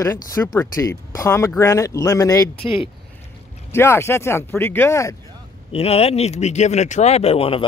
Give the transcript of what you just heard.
Supertea, pomegranate lemonade tea. Josh, that sounds pretty good. You know, that needs to be given a try by one of